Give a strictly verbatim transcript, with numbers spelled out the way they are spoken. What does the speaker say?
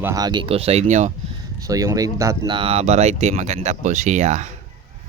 Bahagi ko sa inyo. So yung Red Hot na variety, maganda po siya.